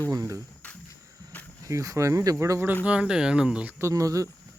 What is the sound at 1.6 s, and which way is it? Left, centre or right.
Speech, right.